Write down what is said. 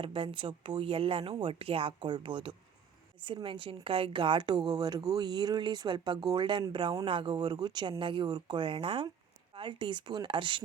ಕರ್ಬೇವಿನ ಸೊಪ್ಪು ಎಲ್ಲನೂ ಒಟ್ಟಿಗೆ ಹಾಕ್ಕೊಳ್ಬೋದು. ಹಸಿರು ಮೆಣಸಿನ್ಕಾಯಿ ಘಾಟ್ ಹೋಗೋವರೆಗೂ, ಈರುಳ್ಳಿ ಸ್ವಲ್ಪ ಗೋಲ್ಡನ್ ಬ್ರೌನ್ ಆಗೋವರೆಗೂ ಚೆನ್ನಾಗಿ ಹುರ್ಕೊಳ್ಳೋಣ. 1/4 ಟೀ ಸ್ಪೂನ್ ಅರಿಶಿನ.